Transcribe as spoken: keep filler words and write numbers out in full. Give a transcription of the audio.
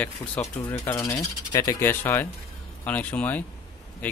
Food soft ফুডের কারণে পেটে গ্যাস হয় অনেক সময়। এই।